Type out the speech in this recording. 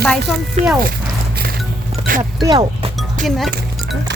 ใบส้มเสี้ยว แบบเปรี้ยว กินไหม?